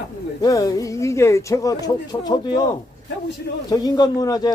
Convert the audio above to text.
예, 이게 제가 저도요. 해보시는 저 인간문화재.